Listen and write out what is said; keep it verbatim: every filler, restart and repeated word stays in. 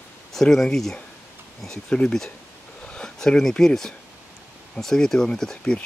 В соленом виде. Если кто любит соленый перец, вот советую вам этот перчик.